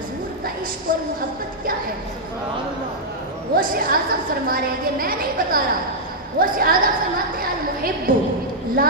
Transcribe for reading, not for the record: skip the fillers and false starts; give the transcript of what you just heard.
हुज़ूर का इश्क और मोहब्बत क्या है? गौसे आज़म फरमा रहे हैं, ये मैं नहीं बता रहा। गौसे आज़म फरमाते हैं, अल मुहिब्बु ला।